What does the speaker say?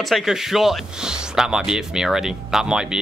Take a shot. That might be it for me already. That might be